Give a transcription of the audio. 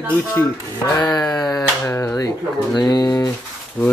Gucci. Wow, they clean.